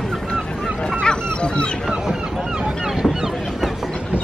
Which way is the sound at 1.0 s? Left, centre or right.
Left.